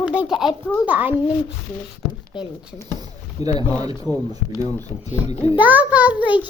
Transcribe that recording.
Buradaki Apple da annem çizmişti benim için. Miray harika olmuş biliyor musun? Tebrik ederim. Daha fazla.